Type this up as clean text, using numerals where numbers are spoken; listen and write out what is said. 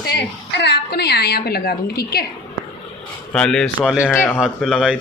रात को ना यहाँ पे लगा दूंगी, ठीक है? पहले इस वाले हाथ पे लगाई।